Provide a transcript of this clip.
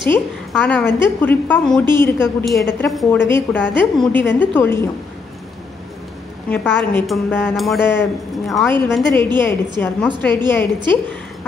ஆனால் வந்து குறிப்பாக முடி இருக்கக்கூடிய இடத்துல போடவே கூடாது, முடி வந்து தொழியும். இங்கே பாருங்கள், இப்போ நம்மளோட ஆயில் வந்து ரெடி ஆகிடுச்சு, ஆல்மோஸ்ட் ரெடி ஆகிடுச்சு.